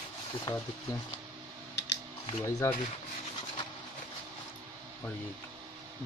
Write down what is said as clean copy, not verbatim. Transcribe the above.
इसके साथ देखते हैं डिवाइस आ गई और ये।